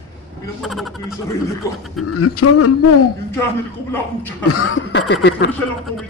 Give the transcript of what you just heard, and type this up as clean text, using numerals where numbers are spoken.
Pinapromote ko yung sarili ko. Yung channel mo. Yung channel ko, wala akong channel. So, siya lang po.